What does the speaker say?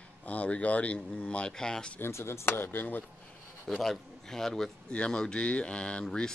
regarding my past incidents that I've been with, that I've had with the MOD and